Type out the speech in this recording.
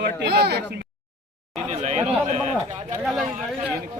కాబట్టి లొకేషన్ దీని లైన్ ఉంది. దీనికి.